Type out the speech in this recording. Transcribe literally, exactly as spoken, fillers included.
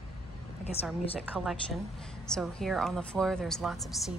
I guess our music collection. So here on the floor, there's lots of C